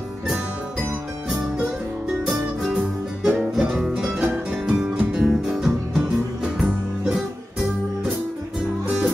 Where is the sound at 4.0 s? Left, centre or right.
Centre.